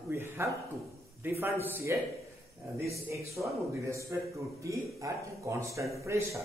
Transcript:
We have to differentiate this x1 with respect to t at constant pressure.